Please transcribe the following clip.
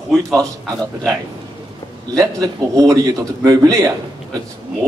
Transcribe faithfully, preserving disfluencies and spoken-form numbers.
Gegroeid was aan dat bedrijf. Letterlijk behoorde je tot het meubilair. Het